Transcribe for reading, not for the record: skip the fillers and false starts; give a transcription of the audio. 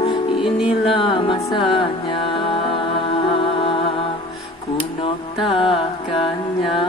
Inilah masanya ku noktahkannya.